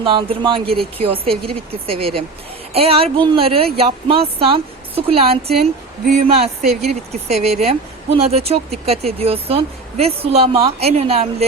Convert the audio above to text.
Konumlandırman gerekiyor sevgili bitki severim. Eğer bunları yapmazsan sukulentin büyümez sevgili bitki severim. Buna da çok dikkat ediyorsun ve sulama en önemli.